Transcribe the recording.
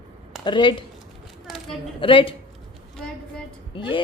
Red, red. Red, red.